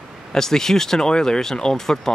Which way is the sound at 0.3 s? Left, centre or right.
Centre.